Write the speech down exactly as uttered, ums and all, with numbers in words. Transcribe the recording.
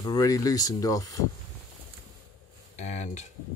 I've already loosened off and